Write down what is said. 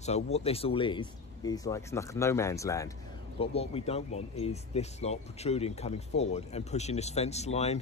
So what this all is, is like no man's land. But what we don't want is this lot protruding, coming forward and pushing this fence line.